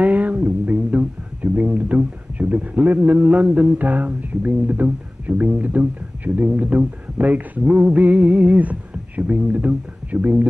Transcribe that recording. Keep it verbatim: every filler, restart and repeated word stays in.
Living in London town, makes movies.